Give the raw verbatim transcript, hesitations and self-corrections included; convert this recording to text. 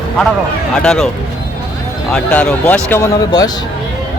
আঠারো। আঠারো, আঠারো। বয়স কেমন হবে? বয়স?